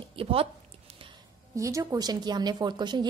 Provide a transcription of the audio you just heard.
ये जो क्वेश्चन किया हमने फोर्थ क्वेश्चन, ये।